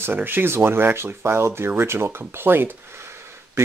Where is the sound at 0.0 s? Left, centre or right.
Right.